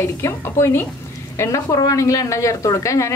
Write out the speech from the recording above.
ആയിരിക്കും. അപ്പോൾ ഇനി എണ്ണ കുറവാണെങ്കിൽ എണ്ണ ചേർത്ത് കൊടുക്കുക. ഞാൻ